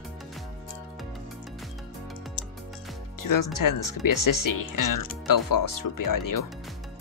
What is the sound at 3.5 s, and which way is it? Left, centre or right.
Speech, left.